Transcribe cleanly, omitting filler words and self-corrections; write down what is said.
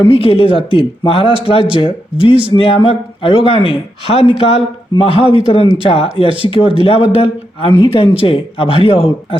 कमी केले जातील. महाराष्ट्र राज्य वीज नियामक आयोगाने हा निकाल महावितरणच्या याचिकेवर दिल्याबद्दल आम्ही त्यांचे आभारी आहोत.